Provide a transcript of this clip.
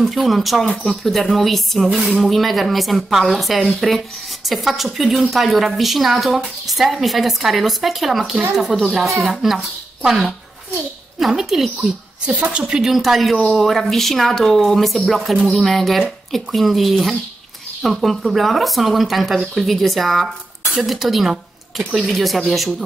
In più non c'ho un computer nuovissimo, quindi il Movie Maker mi si impalla sempre. Se faccio più di un taglio ravvicinato, se mi fai cascare lo specchio e la macchinetta fotografica. No, qua no. No, mettili qui. Se faccio più di un taglio ravvicinato mi si blocca il Movie Maker e quindi è un po' un problema. Però sono contenta che quel video sia... Ti ho detto di no, che quel video sia piaciuto.